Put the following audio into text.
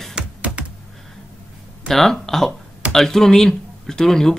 تمام اهو. قلت له مين؟ قلت له new.